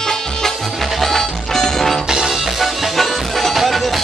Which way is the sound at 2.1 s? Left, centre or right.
Centre.